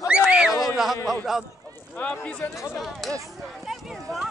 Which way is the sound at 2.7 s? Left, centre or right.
Centre.